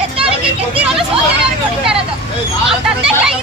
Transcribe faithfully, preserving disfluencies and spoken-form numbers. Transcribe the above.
ಗೆದ್ದವರಿಗೆ ಗೆದ್ದಿರೋದು, ಸೋತಿರೋರಿಗೆ ಹೊಡಿತಾ ಇರೋದು. ಆ ತಂದೆ ತಾಯಿ.